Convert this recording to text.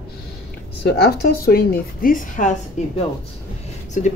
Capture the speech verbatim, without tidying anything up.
So after sewing it, this has a belt. So the